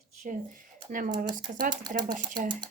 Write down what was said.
Чи не можу сказати, треба ще.